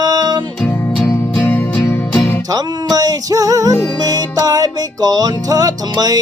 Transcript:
น ทำไมฉันไม่ตายไปก่อนเธอทำไม